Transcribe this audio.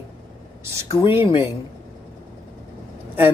screaming and